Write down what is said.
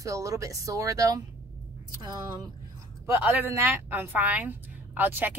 Feel a little bit sore though. But other than that, I'm fine. I'll check